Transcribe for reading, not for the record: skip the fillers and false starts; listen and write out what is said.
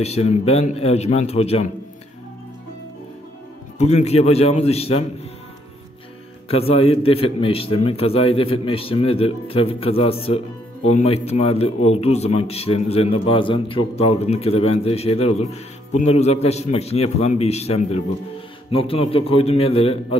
Kardeşlerim, ben Ercüment Hocam. Bugünkü yapacağımız işlem kazayı def etme işlemi. Kazayı def etme işlemi nedir? Trafik kazası olma ihtimali olduğu zaman kişilerin üzerinde bazen çok dalgınlık ya da benzeri şeyler olur. Bunları uzaklaştırmak için yapılan bir işlemdir bu. Nokta nokta koyduğum yerlere